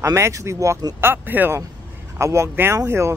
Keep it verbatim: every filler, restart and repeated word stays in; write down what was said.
I'm actually walking uphill. I walked downhill.